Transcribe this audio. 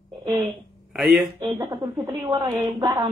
Ayyee. Zakatul fitrii warra waggaa.